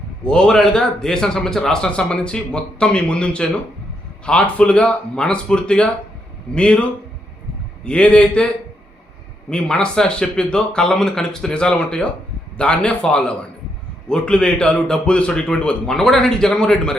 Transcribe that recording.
ఓవరాల్గా దేశానికి సంబంధించి, రాష్ట్రానికి సంబంధించి మొత్తం మీ ముందుంచాను. హార్ట్ఫుల్గా, మనస్ఫూర్తిగా మీరు ఏదైతే మీ మనస్సాక్షి చెప్పిద్దో, కళ్ళ ముందు కనిపిస్తున్న నిజాలు ఉంటాయో దాన్నే ఫాలో అవ్వండి. ఓట్లు వేయటాలు, డబ్బు తీసుకోవడం ఇటువంటి వద్దు. మొన్న కూడా అన్నాడు జగన్మోహన్ రెడ్డి మరి.